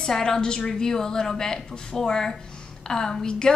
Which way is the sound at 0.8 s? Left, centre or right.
Centre.